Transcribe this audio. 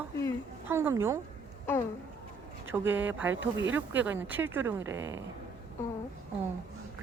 응. 황금용? 어. 저게 발톱이 7개가 있는 칠조룡이래. 어. 어.